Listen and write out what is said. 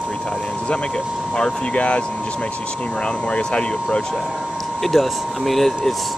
Three tight ends. Does that make it hard for you guys and just makes you scheme around it more? I guess, how do you approach that? It does. I mean, it's.